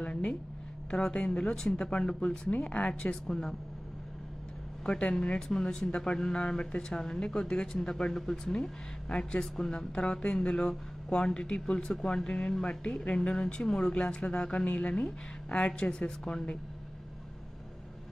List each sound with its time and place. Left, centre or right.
0.0 s a sound: left
0.8 s speech: centre
4.8 s speech: centre